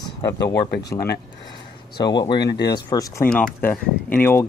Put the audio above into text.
Of the warpage limit. So what we're going to do is first clean off any old